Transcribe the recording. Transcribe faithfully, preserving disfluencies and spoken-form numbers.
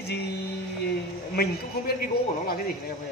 Gì mình cũng không biết cái gỗ của nó là cái gì. Đây.